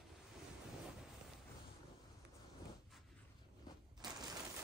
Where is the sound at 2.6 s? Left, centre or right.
Centre.